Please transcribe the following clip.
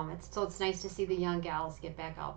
So it's nice to see the young gals get back out.